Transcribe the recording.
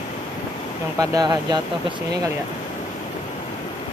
Yang pada jatuh ke sini kali ya.